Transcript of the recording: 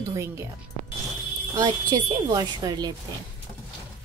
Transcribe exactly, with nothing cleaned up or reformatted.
धोएंगे अब और अच्छे से वॉश कर लेते हैं।